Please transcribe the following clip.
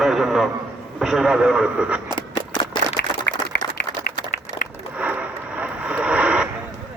জন্য বিশেষভাবে অনুরোধ করছি।